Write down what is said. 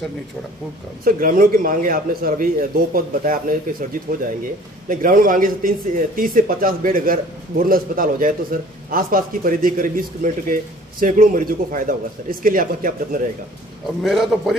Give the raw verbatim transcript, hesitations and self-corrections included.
नहीं छोड़ा, खूब काम। सर ग्रामीणों की मांग है, आपने सर अभी दो पद बताया आपने कि सर्जित हो जाएंगे, लेकिन ग्रामीण मांगे से तीन से तीस से पचास बेड अगर बोरना अस्पताल हो जाए तो सर आसपास की परिधि करीब बीस किलोमीटर के सैकड़ों मरीजों को फायदा होगा सर, इसके लिए आपका क्या प्रयत्न रहेगा? अब मेरा तो।